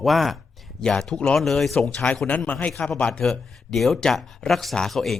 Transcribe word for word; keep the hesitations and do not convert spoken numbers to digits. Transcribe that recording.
ว่าอย่าทุกข์ร้อนเลยส่งชายคนนั้นมาให้ข้าพระบาทเถอะเดี๋ยวจะรักษาเขาเอง